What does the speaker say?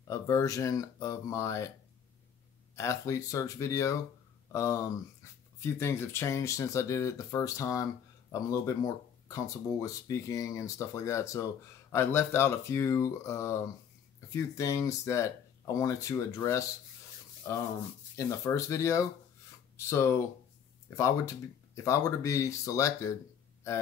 A version of my athlete search video. A few things have changed since I did it the first time. I'm a little bit more comfortable with speaking and stuff like that. So I left out a few things that I wanted to address in the first video. So if I were to be selected